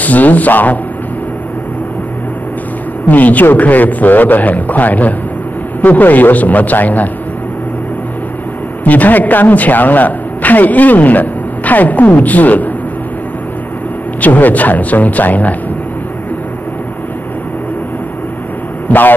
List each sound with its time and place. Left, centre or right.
0.0 s a man's voice: left
3.1 s a man's voice: left
8.8 s a man's voice: left
14.2 s a man's voice: left
18.9 s speech: left